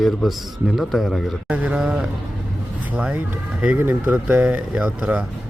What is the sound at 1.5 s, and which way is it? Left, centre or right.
Speech, centre.